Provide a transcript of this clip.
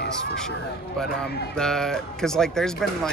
For sure. But because like there's been